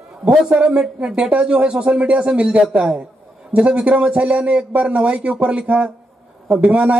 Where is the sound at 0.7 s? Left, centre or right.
Right.